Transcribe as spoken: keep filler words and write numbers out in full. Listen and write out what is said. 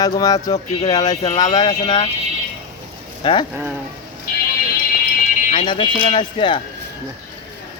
ঘুমা চোখ কি করে হেলাইছেন, লাল হয়ে গেছে না? হ্যাঁ, আয়না দেখছিলেন আজকে? না।